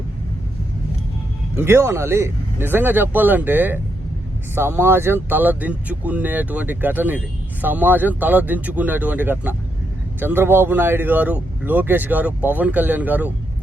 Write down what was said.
ఇంకేమనాలి? నిజంగా చెప్పాలంటే సమాజం తలదించుకునేటువంటి ఘటన ఇది. సమాజం తలదించుకునేటువంటి ఘటన. చంద్రబాబు నాయుడు గారు, లోకేష్ గారు, పవన్ కళ్యాణ్ గారు.